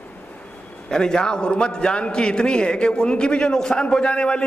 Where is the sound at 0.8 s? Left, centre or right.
Centre.